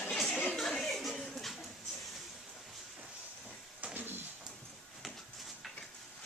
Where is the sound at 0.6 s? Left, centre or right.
Centre.